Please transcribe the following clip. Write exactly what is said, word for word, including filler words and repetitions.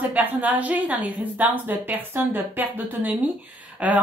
De personnes âgées, dans les résidences de personnes de perte d'autonomie. Euh,